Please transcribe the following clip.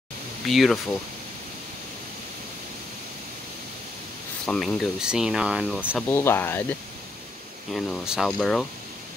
Beautiful flamingo seen on LaSalle Boulevard here in the LaSalle Borough.